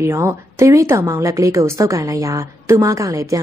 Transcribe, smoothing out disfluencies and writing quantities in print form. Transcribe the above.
ပြီးတော့ သီရိတောင်မောင်လက်ကလေးကို ဆုပ်ကင်လိုက်ရာ သူမကလည်း ပြန်